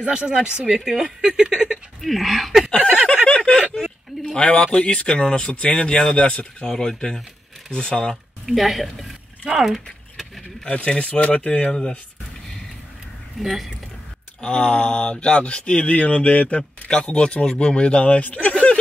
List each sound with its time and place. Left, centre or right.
0.0 s speech: right
0.3 s a woman's voice: centre
2.0 s speech: centre
2.8 s a sound: right
3.3 s a sound: left
4.3 s speech: left
6.1 s speech: left
6.6 s speech: centre
8.5 s speech: centre
10.9 s speech: left
13.4 s speech: centre
14.4 s speech: left